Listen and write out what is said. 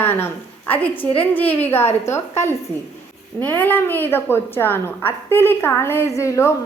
అది చిరంజీవి గారితో కలిసి. నేల మీదకొచ్చాను. అత్తిలి కాలేజీలో.